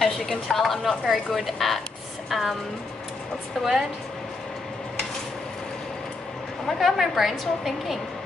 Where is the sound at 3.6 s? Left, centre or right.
Centre.